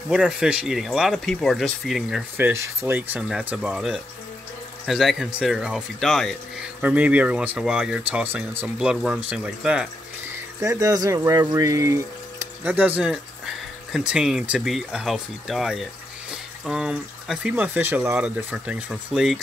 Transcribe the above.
What are fish eating? A lot of people are just feeding their fish flakes and that's about it. Is that considered a healthy diet? Or maybe every once in a while you're tossing in some bloodworms, things like that. That doesn't contain to be a healthy diet. I feed my fish a lot of different things, from flakes.